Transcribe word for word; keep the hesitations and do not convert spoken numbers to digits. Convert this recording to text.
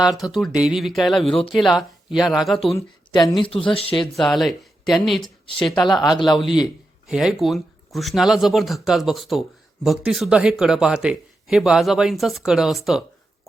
अर्थ तू डेअरी विकायला विरोध केला या रागातून त्यांनीच तुझं शेत जाळलंय, त्यांनीच शेताला आग लावलीये. हे ऐकून कृष्णाला जबर धक्काच बसतो. भक्तीसुद्धा हे कडं पाहते. हे बाळजाबाईंचंच कडं असतं.